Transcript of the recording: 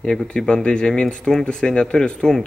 Jeigu tu jį bandai žemyn stumt, jisai neturi stumt.